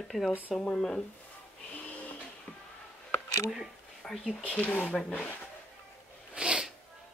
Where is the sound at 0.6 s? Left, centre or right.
Centre.